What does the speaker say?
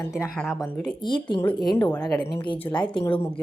ಕಂತಿನ ಹಣ ಬಂದುಬಿಟ್ಟು ಈ ತಿಂಗಳು ಎಂಡ್ ಒಳಗಡೆ, ನಿಮಗೆ ಜುಲೈ ತಿಂಗಳು ಮುಗಿಯೋ.